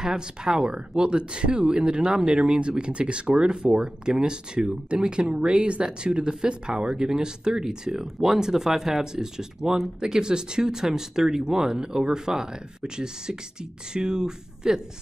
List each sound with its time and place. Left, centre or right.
0.0 s speech: centre